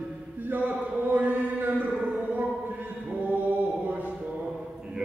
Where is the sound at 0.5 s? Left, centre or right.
Right.